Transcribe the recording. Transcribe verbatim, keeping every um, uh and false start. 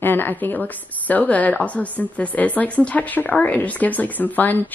And I think it looks so good. Also, since this is like some textured art, it just gives like some fun